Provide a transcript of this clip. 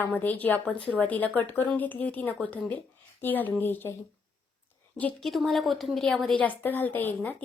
यामध्ये जी आपण सुरुवातीला कट करून घेतली होती ना कोथिंबीर, ती घालून घ्यायची आहे. जितकी तुम्हाला कोथिंबीर यामध्ये जास्त घालता येईल ना.